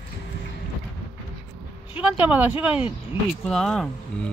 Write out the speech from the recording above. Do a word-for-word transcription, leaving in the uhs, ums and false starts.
시간대마다 시간이 이게 있구나. 음.